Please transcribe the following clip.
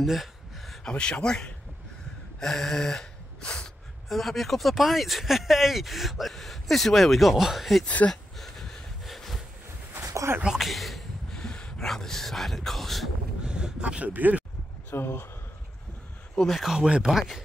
And have a shower. There might be a couple of pints. Hey, this is where we go. It's quite rocky around this side of the course. Absolutely beautiful. So we'll make our way back.